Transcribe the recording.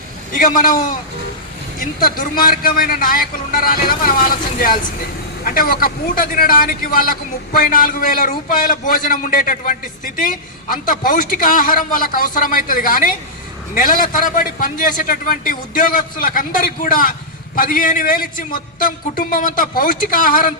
ఇక మనం ఇంత దుర్మార్గమైన నాయకులు ఉన్నారా లేదా మనం ఆలోచన చేయాల్సిందే. అంటే ఒక పూట తినడానికి వాళ్ళకు 34,000 రూపాయల భోజనం ఉండేటటువంటి స్థితి, అంత పౌష్టికాహారం వాళ్ళకు అవసరమవుతుంది. కానీ నెలల తరబడి పనిచేసేటటువంటి ఉద్యోగస్తులకందరికీ కూడా 15,000 ఇచ్చి మొత్తం కుటుంబం అంతా పౌష్టికాహారం.